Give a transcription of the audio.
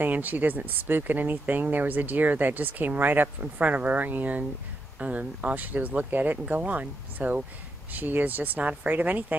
Saying she doesn't spook at anything. There was a deer that just came right up in front of her, and all she did was look at it and go on. So she is just not afraid of anything.